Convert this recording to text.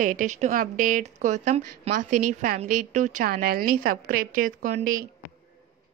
Latest updates కోసం మా సినీ family 2 ఛానల్ని సబ్స్క్రైబ్ చేసుకోండి.